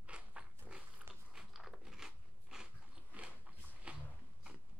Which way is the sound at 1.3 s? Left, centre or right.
Centre.